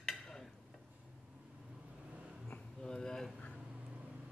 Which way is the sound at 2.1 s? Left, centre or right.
Centre.